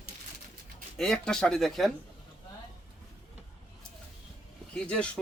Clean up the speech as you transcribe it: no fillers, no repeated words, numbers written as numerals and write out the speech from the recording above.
এই একটা শাড়ি দেখেন, কি যে।